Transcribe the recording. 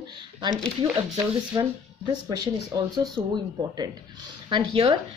And if you observe this one, this question is also so important. And here